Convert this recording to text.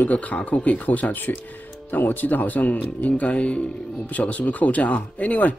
一个卡扣可以扣下去，但我记得好像应该，我不晓得是不是扣这样啊。Anyway。